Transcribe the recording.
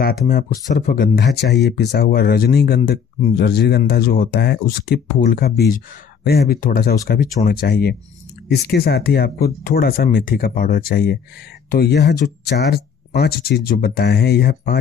साथ में आपको सर्पगंधा चाहिए पिसा हुआ, रजनीगंधा जो होता है उसके फूल का बीज, वह भी थोड़ा सा उसका भी चूर्ण चाहिए। इसके साथ ही आपको थोड़ा सा मेथी का पाउडर चाहिए। तो यह जो 4-5 चीज़ जो बताए हैं, यह 5।